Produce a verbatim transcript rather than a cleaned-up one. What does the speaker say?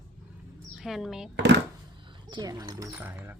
Handmade เจีย ดูสายแล้ว